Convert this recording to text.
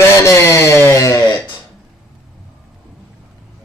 Bennett.